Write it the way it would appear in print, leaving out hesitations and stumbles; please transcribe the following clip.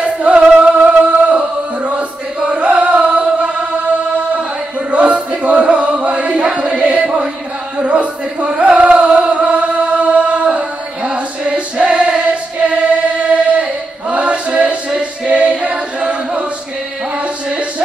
Рости корова, рости корова, як липонька, рости корова, а шишечки, я жарнушки, а шишечки.